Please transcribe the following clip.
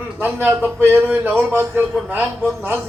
ನನ್ನ ತಪ್ಪು ಏನೂ ಇಲ್ಲ. ಅವಳ ಮಾತು ಕೇಳ್ಕೊಂಡು ನಾನು ಬಂದು ನಾನು.